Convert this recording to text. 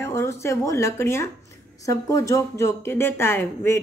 और उससे वो लकड़ियाँ सबको जोक जोक के देता है। वेट।